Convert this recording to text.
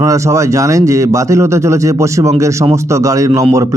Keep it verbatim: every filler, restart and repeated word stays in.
আপনারা সবাই জানেন যে বাতিল হতে চলেছে পশ্চিমবঙ্গের সমস্ত গাড়ির নম্বর।